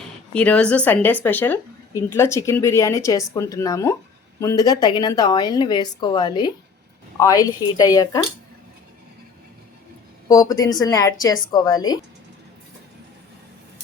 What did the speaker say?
ఈరోజు Sunday special ఇంట్లో chicken biryani చేసుకుంటున్నాము. ముందుగా తగినంత ఆయిల్ని వేసుకోవాలి. ఆయిల్ హీట్ అయ్యాక పోపు దినుసుల్ని యాడ్ చేసుకోవాలి.